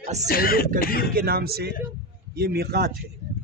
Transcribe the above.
अस्सैल कबीर के नाम से ये मीक़ात है।